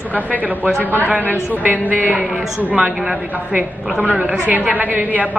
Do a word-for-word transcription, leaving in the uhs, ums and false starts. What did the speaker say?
Su café, que lo puedes encontrar en el sur, vende sus máquinas de café. Por ejemplo, en la residencia en la que vivía.